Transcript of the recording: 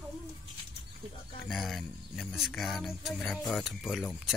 ណានមស្ការនិងចម្រើនពរចំពោះលោកម្ចាស់។